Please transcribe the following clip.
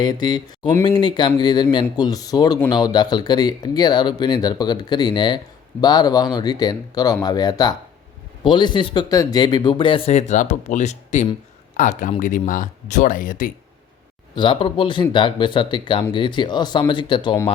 હતી. કોમ્બિંગની કામગીરી દરમિયાન કુલ 16 ગુનાઓ દાખલ કરી 11 આરોપીઓની ધરપકડ કરીને 12 વાહનો ડિટેન કરવામાં આવ્યા હતા. પોલીસ ઇન્સ્પેક્ટર જેબી બુબડિયા સહિત રાપર પોલીસ ટીમ આ કામગીરીમાં જોડાઈ હતી. રાપર પોલીસની ધાક બેસાડતી કામગીરીથી અસામાજિક તત્વોમાં.